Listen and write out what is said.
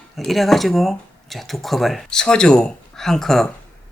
이래가지고 자, 2컵을 소주 1컵.